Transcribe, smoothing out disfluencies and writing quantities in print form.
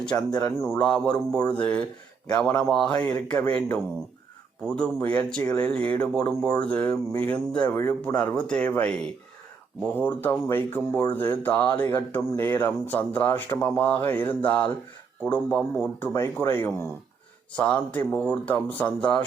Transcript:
சந்திரன் உலா வரும் பொழுது கவனமாக இருக்க வேண்டும். புது முயற்சிகளில் ஈடுபடும் பொழுது மிகுந்த விழிப்புணர்வு தேவை. முகூர்த்தம் வைக்கும் பொழுது தாலி கட்டும் நேரம் சந்திராஷ்டமமாக இருந்தால் குடும்பம் ஒற்றுமை குறையும். சாந்தி முகூர்த்தம்.